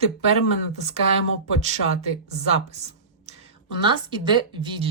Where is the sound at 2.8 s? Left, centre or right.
Centre.